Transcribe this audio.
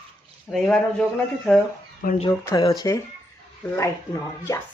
રવિવારનો જોગ નથી થયો, પણ જોગ થયો છે લાઇટનો. યસ.